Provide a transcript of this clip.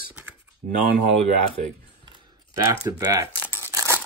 Non-holographic. Back to back.